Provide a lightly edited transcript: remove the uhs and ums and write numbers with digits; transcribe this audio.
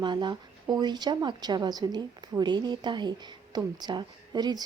तुम्हाला पोळीच्या मागच्या बाजूने पुढे नेत आहे. तुमचा.